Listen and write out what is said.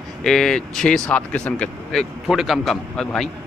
6-7 किस्म के, थोड़े कम कम। और भाई।